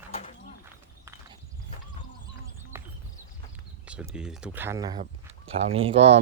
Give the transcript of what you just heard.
สวัสดีทุกท่านนะครับ เช้านี้ก็